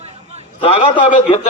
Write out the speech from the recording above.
जागा ताब्यात घेतल्या.